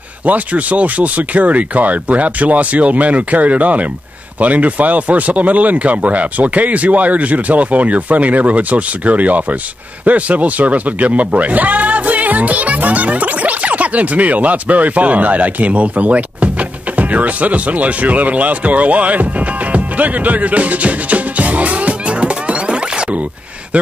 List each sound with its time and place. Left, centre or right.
0.2 s speech: right
19.7 s music: right